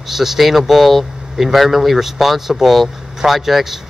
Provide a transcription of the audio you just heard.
Sustainable, environmentally responsible projects.